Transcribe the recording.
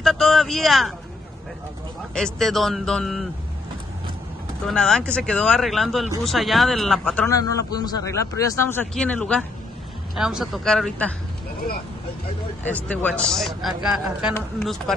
Todavía don Adán, que se quedó arreglando el bus allá de la patrona, no la pudimos arreglar, pero ya estamos aquí en el lugar. Ya vamos a tocar ahorita. Watch, acá nos.